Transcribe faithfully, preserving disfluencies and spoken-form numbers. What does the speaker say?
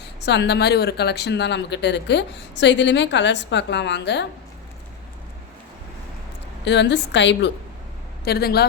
So அந்த மாதிரி ஒரு கலெக்ஷன் தான் நம்மக்கிட்ட இருக்குது. ஸோ இதுலேயுமே கலர்ஸ் பார்க்கலாம் வாங்க. இது வந்து ஸ்கை ப்ளூ தெரியுதுங்களா?